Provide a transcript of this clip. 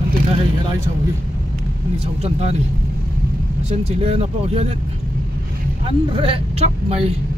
An ti kha hei helai chho hi ani chho tan ta a ni. A sen chi lena pawh hianin an reh thap mai.